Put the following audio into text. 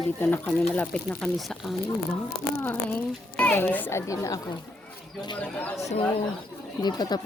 Dito na kami, malapit na kami sa aming bahay. Guys, adi na ako. So, di pa tapos.